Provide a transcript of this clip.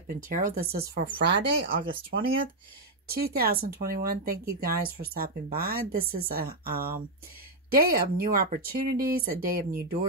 And Tarot. This is for Friday, August 20th, 2021. Thank you guys for stopping by. This is a day of new opportunities, a day of new doors.